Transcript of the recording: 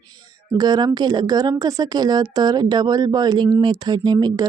गरम केलं. गरम कसं केलं तर डबल बॉइलिंग मेथडने मी गरम.